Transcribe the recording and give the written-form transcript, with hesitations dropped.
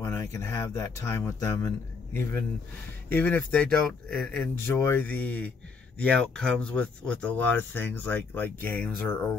When I can have that time with them, and even if they don't enjoy the outcomes with a lot of things like games or